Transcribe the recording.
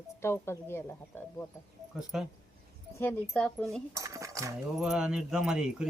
टवकाच गेला हातात बोटात. कस काय? ह्यानी चाकून. काय बाबा, नीट जमाने.